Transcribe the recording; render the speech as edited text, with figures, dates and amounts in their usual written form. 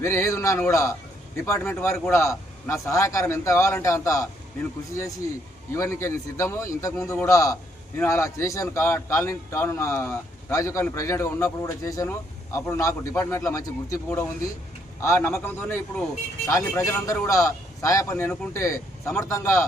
వేరే ఏది ఉన్నాను కూడా డిపార్ట్మెంట్ వారు కూడా నా సహాయకారం ఎంత కావాలంటే అంత నేను కృషి చేసి ఇవన్నీ నేను సిద్ధము. ఇంతకుముందు కూడా నేను అలా చేశాను. Colony town Rajiv colony ప్రెసిడెంట్గా ఉన్నప్పుడు కూడా చేశాను. అప్పుడు నాకు డిపార్ట్మెంట్లో మంచి గుర్తింపు కూడా ఉంది. ఆ నమ్మకంతోనే ఇప్పుడు కాలనీ ప్రజలందరూ కూడా సహాయపని అనుకుంటే సమర్థంగా.